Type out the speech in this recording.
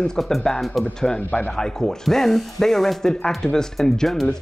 Got the ban overturned by the High Court. Then they arrested activist and journalist